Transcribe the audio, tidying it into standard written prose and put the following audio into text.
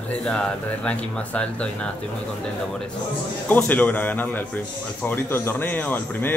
Atleta del ranking más alto y nada, estoy muy contento por eso. ¿Cómo se logra ganarle al favorito del torneo, al primero?